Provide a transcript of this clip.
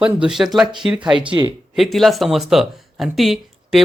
पण दुष्यंतला खीर खायची आहे हे तिला समजतं आणि ती.